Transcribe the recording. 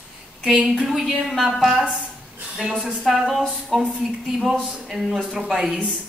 Que incluye mapas de los estados conflictivos en nuestro país.